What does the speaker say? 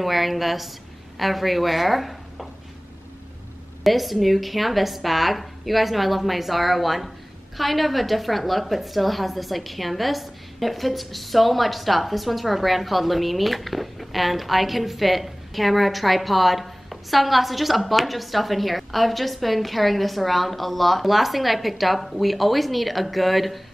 Wearing this everywhere. This new canvas bag. You guys know I love my Zara one. Kind of a different look, but still has this like canvas. It fits so much stuff. This one's from a brand called Lamimi, and I can fit camera, tripod, sunglasses, just a bunch of stuff in here. I've just been carrying this around a lot. The last thing that I picked up, we always need a good